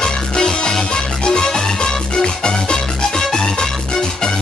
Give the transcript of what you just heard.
(no speech)